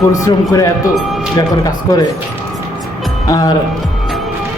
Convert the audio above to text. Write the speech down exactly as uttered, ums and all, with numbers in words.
পরিশ্রম করে এত ইয়া করে কাজ করে। আর।